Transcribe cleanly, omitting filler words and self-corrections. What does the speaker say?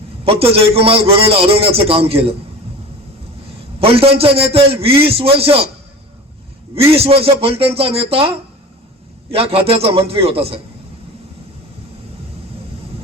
फक्त जयकुमार गोरेला अडवण्याचं काम केलं. फलटणचे नेते 20 वर्ष, 20 वर्ष फलटणचा नेता या खात्याचा मंत्री होता साहेब.